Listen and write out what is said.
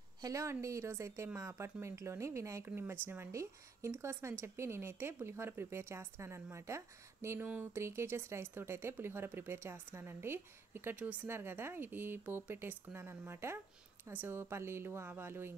Hello అండి, ఈరోజైతే మా అపార్ట్మెంట్లోని వినాయకుడి నిమజ్జనం అండి. ఇందుకోసం అని చెప్పి నేనైతే పులిహోర ప్రిపేర్ చేస్తున్నాను అనమాట. నేను 3 kgs rice తోటి అయితే పులిహోర ప్రిపేర్ చేస్తున్నానండి. ఇక్కడ చూస్తున్నారు కదా, ఇది పోపు పెట్టేసుకున్నాను అనమాట. సో పల్లీలు, ఆవాలు,